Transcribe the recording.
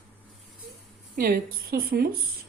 Evet, sosumuz.